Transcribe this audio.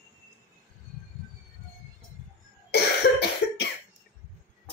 (no speech)